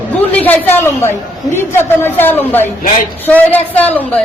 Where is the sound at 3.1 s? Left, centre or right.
Left.